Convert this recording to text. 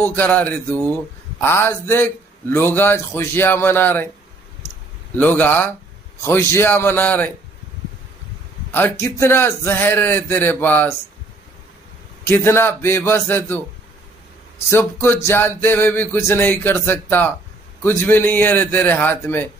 करा रे तू। आज देख लोग आज खुशियां मना रहे, लोग खुशियां मना रहे। और कितना जहर है तेरे पास, कितना बेबस है तू, सब कुछ जानते हुए भी कुछ नहीं कर सकता, कुछ भी नहीं है रे तेरे हाथ में।